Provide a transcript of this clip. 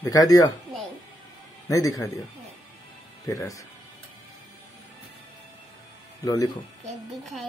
दिखाई दिया? नहीं। नहीं दिखाई दिया? फिर ऐसे लो लिखो। दिखाई।